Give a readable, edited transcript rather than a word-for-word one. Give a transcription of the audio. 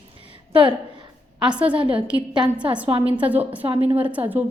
तर असं झालं की त्यांचा स्वामींवरचा जो.